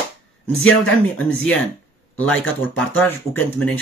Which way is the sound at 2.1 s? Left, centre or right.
Centre.